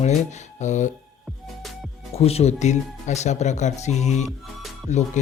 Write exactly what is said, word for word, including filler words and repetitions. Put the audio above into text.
खुश होतील अशा प्रकारची ही लोके.